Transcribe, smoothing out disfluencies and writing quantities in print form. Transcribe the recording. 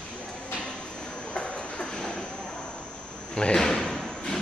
แหม